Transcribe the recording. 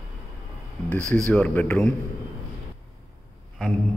This is your bedroom and.